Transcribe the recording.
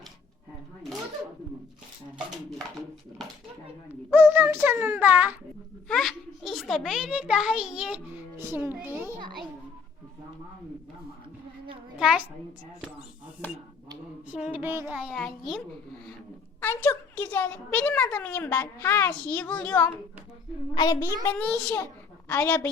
Herhangi bir adımın, herhangi bir hırsın, herhangi bir Buldum sonunda. Hah, işte böyle daha iyi. Şimdi ters. Şimdi böyle ayarlayayım. Ay, çok güzel. Benim adamıyım ben. Her şeyi buluyorum. Arabayı ben işe. Arabayı.